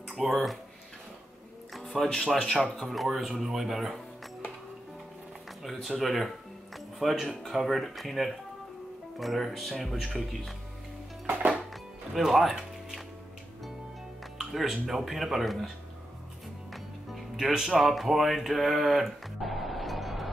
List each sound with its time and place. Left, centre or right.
0.3 s speech: centre
1.7 s speech: centre
5.6 s speech: centre
11.7 s music: centre
14.4 s speech: centre
16.7 s music: centre
17.6 s speech: centre